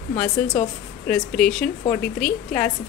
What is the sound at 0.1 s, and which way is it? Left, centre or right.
Speech, left.